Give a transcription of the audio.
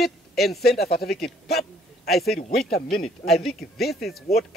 And sent a certificate. Pap! I said, "Wait a minute. I think this is what